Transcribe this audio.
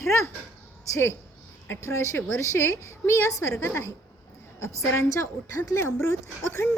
1800 वर्षे मी या स्वर्गात आहे. अप्सरांच्या ओठातले अमृत अखंड.